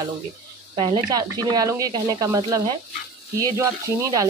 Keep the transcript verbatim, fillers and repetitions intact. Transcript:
डालूंगी। पहले चीनी डालूंगी कहने का मतलब है कि ये जो आप चीनी डालें।